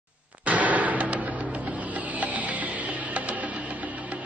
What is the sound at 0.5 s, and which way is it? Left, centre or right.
Music, right.